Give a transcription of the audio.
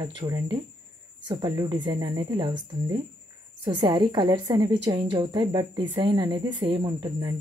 చూడండి. సో పళ్ళు డిజైన్ అనేది ఇలా వస్తుంది. సో శారీ కలర్స్ అనేవి చేంజ్ అవుతాయి, బట్ డిజైన్ అనేది సేమ్ ఉంటుందండి.